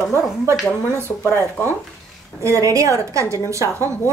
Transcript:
ரொம்ப ரொம்ப ஜம்முன்னு சூப்பராக இருக்கும். இது ரெடி ஆகிறதுக்கு 5 நிமிஷம் ஆகும்.